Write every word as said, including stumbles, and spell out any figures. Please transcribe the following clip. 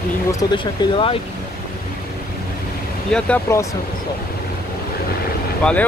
Quem gostou, deixa aquele like. E até a próxima, pessoal. Valeu!